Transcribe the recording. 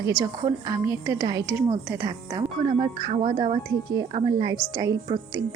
আগে যখন আমি একটা ডায়েটের মধ্যে থাকতাম, তখন আমার খাওয়া দাওয়া থেকে আমার লাইফস্টাইল প্রত্যেক।